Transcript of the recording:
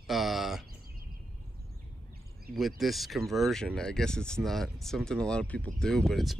with this conversion. I guess it's not something a lot of people do, but it's